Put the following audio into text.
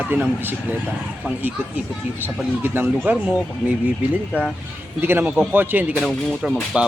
Natin ang bisikleta. Pang ikot-ikot dito sa paligid ng lugar mo, pag may bibilin ka, hindi ka na magkokotse, hindi ka na magmotor,